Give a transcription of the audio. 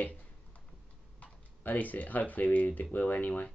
At least hopefully we will anyway.